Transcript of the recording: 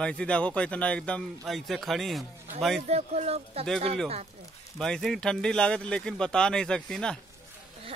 भैंसी देखो कितना एकदम ऐसे खड़ी है भैंस। देखो लोग। देख लो, भैंसी की ठंडी लागत लेकिन बता नहीं सकती ना।